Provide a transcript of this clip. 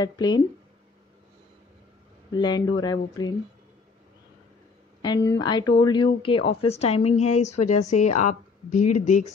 Plane land हो रहा है वो plane. And I told you कि ऑफिस टाइमिंग है, इस वजह से आप भीड़ देख।